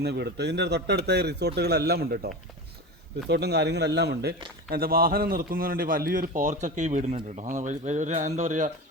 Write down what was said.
വീട് കേട്ടോ. ഇതിന്റെ തൊട്ടടുത്ത റിസോർട്ടുകളെല്ലാം ഉണ്ട് കേട്ടോ. റിസോർട്ടും കാര്യങ്ങളെല്ലാം ഉണ്ട്. എന്താ വാഹനം നിർത്തുന്നതിന് വേണ്ടി വലിയൊരു പോർച്ചൊക്കെ ഈ വീടിനുണ്ട് കേട്ടോ. ഒരു എന്താ പറയുക,